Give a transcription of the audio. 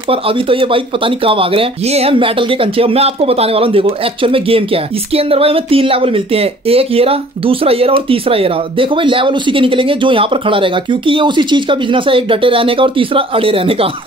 पर अभी तो ये भाई पता नहीं कहाँ भाग रहे हैं। ये है मेटल के कंचे। मैं आपको बताने वाला हूँ, देखो एक्चुअल में गेम क्या है। इसके अंदर भाई हमें 3 लेवल मिलते हैं, एक ये रहा, दूसरा ये रहा और तीसरा ये रहा। देखो भाई लेवल उसी के निकलेंगे जो यहाँ पर खड़ा रहेगा, क्योंकि ये उसी चीज का बिजनेस है, एक डटे रहने का और तीसरा अड़े रहने का।